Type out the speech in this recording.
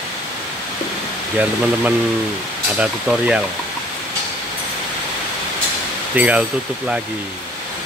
Biar teman-teman ada tutorial. Tinggal tutup lagi.